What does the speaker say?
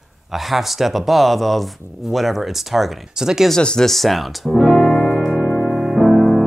A half step above of whatever it's targeting. So that gives us this sound.